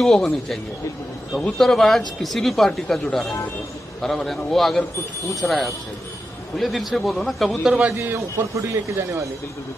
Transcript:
वो होनी चाहिए। कबूतरबाज किसी भी पार्टी का जुड़ा रहने दो, बराबर है ना। वो अगर कुछ पूछ रहा है आपसे, खुले दिल से बोलो ना। कबूतरबाजी ये ऊपर थोड़ी लेके जाने वाले।